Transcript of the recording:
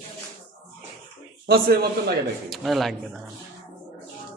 আছে মতো লাগে নাকি? লাগবে না।